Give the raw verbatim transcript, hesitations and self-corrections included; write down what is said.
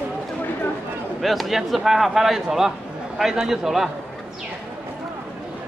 没有时间自拍哈，拍了就走了，拍一张就走了。